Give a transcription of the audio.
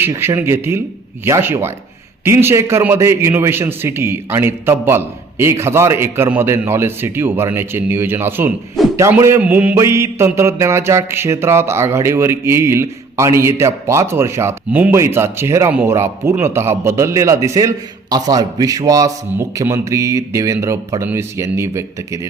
शिक्षण घेतील. याशिवाय 300 एकरमध्ये इनोव्हेशन सिटी आणि तब्बल 1000 एकरमध्ये नॉलेज सिटी उभारण्याचे नियोजन असून त्यामुळे मुंबई तंत्रज्ञानाच्या क्षेत्रात आघाडीवर येईल आणि येत्या 5 वर्षात मुंबईचा चेहरा मोहरा पूर्णतः बदललेला दिसेल, असा विश्वास मुख्यमंत्री देवेंद्र फडणवीस यांनी व्यक्त केलेला.